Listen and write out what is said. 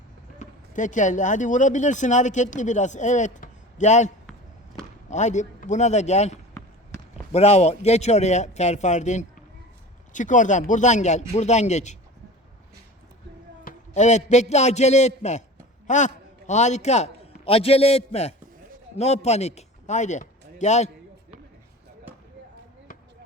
Tek elle. Hadi vurabilirsin, hareketli biraz. Evet. Gel. Haydi buna da gel. Bravo. Geç oraya Ferfardin. Çık oradan. Buradan gel. Buradan geç. Evet, bekle, acele etme. Ha, harika. Acele etme. No panik. Haydi gel.